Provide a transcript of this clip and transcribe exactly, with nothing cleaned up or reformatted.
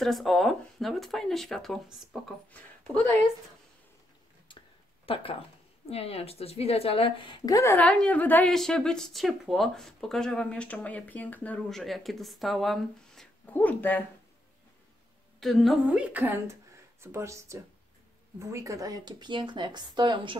Teraz o, nawet fajne światło, spoko. Pogoda jest taka. Nie, nie wiem, czy coś widać, ale generalnie wydaje się być ciepło. Pokażę Wam jeszcze moje piękne róże, jakie dostałam. Kurde, no w weekend. Zobaczcie, w weekend, a jakie piękne, jak stoją. Muszę